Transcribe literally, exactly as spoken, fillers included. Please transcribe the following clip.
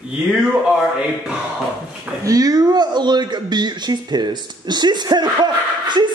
You are a pumpkin. You look beautiful. She's pissed. She said what? She